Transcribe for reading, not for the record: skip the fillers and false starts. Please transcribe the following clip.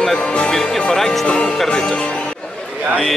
Την Ιβηρική Θράκη στο νομό Καρδίτσας. Η